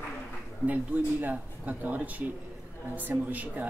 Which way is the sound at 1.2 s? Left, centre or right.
Right.